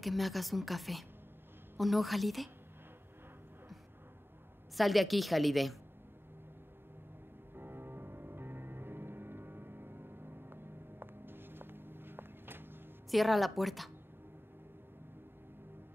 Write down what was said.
Que me hagas un café. ¿O no, Halide? Sal de aquí, Halide. Cierra la puerta.